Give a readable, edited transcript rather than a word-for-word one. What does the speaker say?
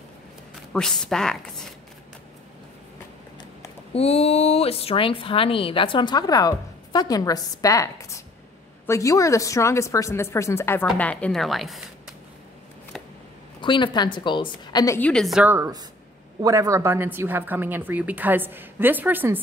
Respect. Ooh, strength, honey. That's what I'm talking about. Fucking respect. Like, you are the strongest person this person's ever met in their life. Queen of Pentacles. And that you deserve whatever abundance you have coming in for you, because this person